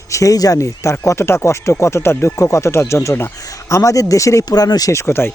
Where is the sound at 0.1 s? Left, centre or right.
Left.